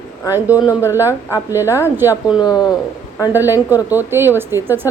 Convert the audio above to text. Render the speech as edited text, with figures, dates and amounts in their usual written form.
आणि दोन नंबरला आपल्याला जे आपण अंडरलाईन करतो ते व्यवस्थित. तर चला.